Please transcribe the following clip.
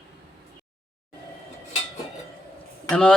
நம்ம.